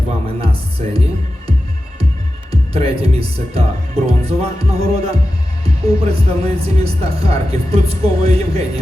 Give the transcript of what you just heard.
Вами на сцені. Третє місце та бронзова нагорода у представниці міста Харків Пруцькової Євгенії.